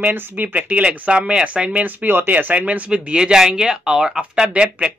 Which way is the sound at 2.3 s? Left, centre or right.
Right.